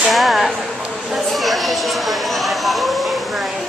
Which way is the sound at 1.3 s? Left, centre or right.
Centre.